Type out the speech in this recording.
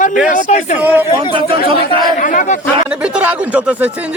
বেশ কিছু 50 জন শ্রমিক। ভিতরে আগুন জ্বলতেছে।